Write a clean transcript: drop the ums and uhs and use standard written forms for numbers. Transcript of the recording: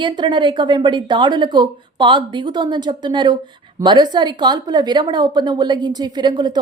నియంత్రణ రేఖ వెంబడి దాడులకు పాక్ దిగుతోందని చెప్తున్నారు. మరోసారి కాల్పుల విరమణ ఒప్పందం ఉల్లంఘించి ఫిరంగులతో